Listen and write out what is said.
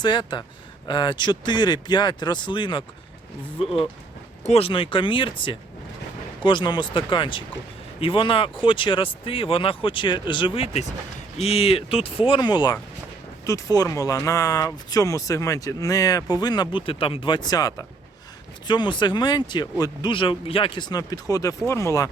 Сета 4-5 рослинок в кожній комірці, кожному стаканчику. І вона хоче рости, вона хоче живитись. І тут формула в цьому сегменті не повинна бути там 20. В цьому сегменті от дуже якісно підходить формула.